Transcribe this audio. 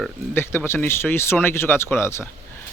দেখতে পাচ্ছেন নিশ্চয়ই স্টোনে কিছু কাজ করা আছে।